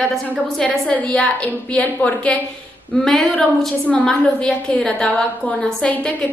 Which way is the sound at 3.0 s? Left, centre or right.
Centre.